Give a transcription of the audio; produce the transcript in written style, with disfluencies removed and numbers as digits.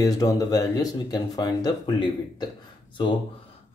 Based on the values we can find the pulley width. So